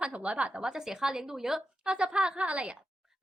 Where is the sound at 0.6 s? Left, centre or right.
Centre; by 2.7 s right.